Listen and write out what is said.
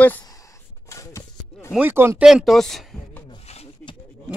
Pues, muy contentos.